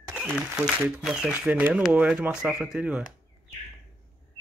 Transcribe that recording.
Ele foi feito com bastante veneno ou é de uma safra anterior.